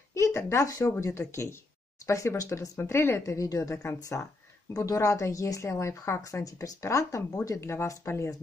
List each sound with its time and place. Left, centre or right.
0.1 s a woman's voice: left
2.8 s a woman's voice: left
3.3 s a woman's voice: left
6.4 s a woman's voice: left